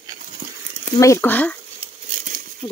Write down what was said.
Mệt quá.